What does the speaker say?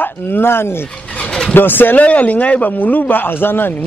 nani? Donc selo oyo alinga yeba Moluba aza nani.